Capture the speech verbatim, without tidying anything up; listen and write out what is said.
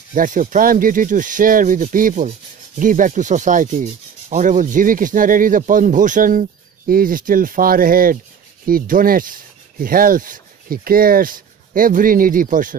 That's your prime duty to share with the people, give back to society. Honorable G V Krishna Reddy, the Padma Bhushan, is still far ahead. He donates, he helps, he cares every needy person.